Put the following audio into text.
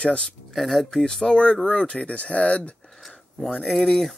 Chest and headpiece forward, rotate his head 180.